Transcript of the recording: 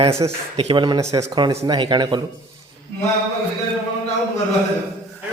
চেছ দেখিবলৈ মানে চেছখনৰ নিচিনা, সেইকাৰণে ক'লোঁ। মই।